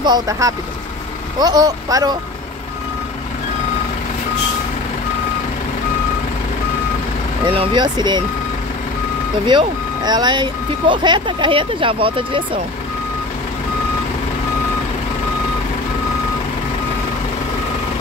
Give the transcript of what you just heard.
Volta, rápido. Oh, oh, parou. Ele não viu a sirene. Tu viu? Ela ficou reta a carreta, já volta a direção.